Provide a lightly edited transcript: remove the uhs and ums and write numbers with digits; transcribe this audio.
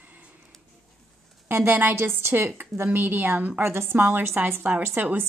And then I just took the medium or the smaller size flowers. So it was